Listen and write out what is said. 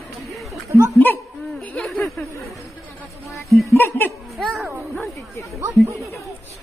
なんて言ってる？